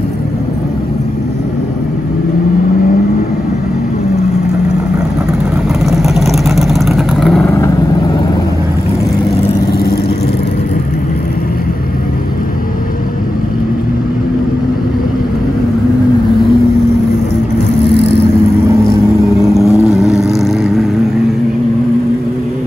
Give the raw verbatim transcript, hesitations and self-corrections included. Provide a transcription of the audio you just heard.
(no speech)